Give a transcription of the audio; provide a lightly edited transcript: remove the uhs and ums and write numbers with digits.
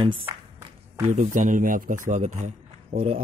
Friends, YouTube channel में आपका स्वागत है। और।